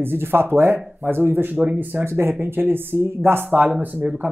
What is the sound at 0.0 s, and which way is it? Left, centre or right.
Speech, right.